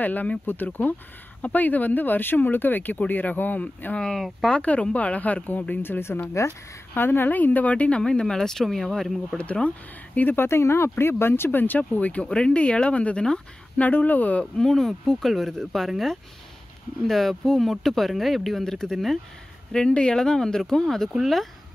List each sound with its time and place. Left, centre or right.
0.0 s speech: left
8.0 s speech: centre
9.4 s speech: left
10.1 s speech: left
10.6 s speech: left
12.3 s speech: centre
13.7 s speech: left
14.6 s speech: centre
19.7 s speech: left; by 21.5 s centre